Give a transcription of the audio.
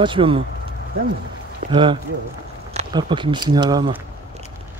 Açmıyor mu? Ben mi? He. Yok. Bak bakayım bir sinyal var mı?